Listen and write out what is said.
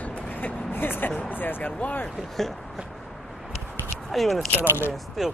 His ass got wired. How you in the set all day and still